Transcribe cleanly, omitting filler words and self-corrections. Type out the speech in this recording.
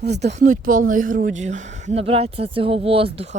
Вздохнуть полною грудью, набратися цього воздуха.